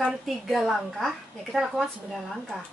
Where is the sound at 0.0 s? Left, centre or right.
Centre.